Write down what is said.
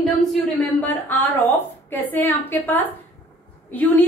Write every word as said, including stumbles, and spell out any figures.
Kingdoms you remember are of, कैसे हैं आपके पास? यूनि।